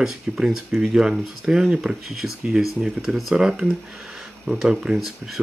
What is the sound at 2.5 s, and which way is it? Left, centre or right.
Speech, centre.